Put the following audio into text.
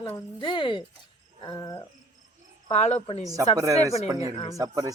வந்து ஃபாலோ பண்ணிருங்க, சப்ஸ்கிரைப் பண்ணிருங்க. சப்பரைஸ்.